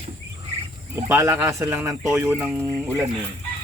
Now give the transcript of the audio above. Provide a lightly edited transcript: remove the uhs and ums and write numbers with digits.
Kung palakasan lang ng toyo ng ulan eh.